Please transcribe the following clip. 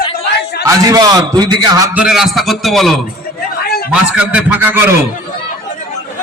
আজীবন দুই দিকে হাত ধরে রাস্তা করতে বলো, মাঝখানতে ফাঁকা করো।